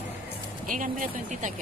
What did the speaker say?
Ei khan bi 20 taka.